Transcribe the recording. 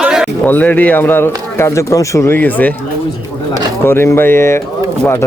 Already আমরার কার্যক্রম শুরু অই গেছে। করিম ভাইয়ে বাটা।